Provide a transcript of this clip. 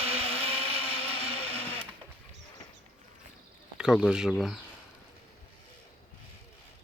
Kogoś, żeby.